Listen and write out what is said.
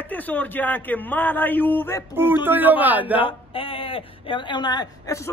Sorge anche Mala Juve, punto di domanda. È una. Adesso.